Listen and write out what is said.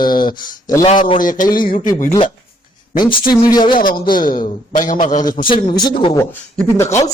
எல்லாருடைய கையிலையும் யூடியூப் இல்லை. மெயின் ஸ்ட்ரீம் மீடியாவே அதை வந்து பயங்கரமா ரெகனைஸ். சரி, இந்த விஷயத்துக்கு வருவோம். இப்போ இந்த கால்.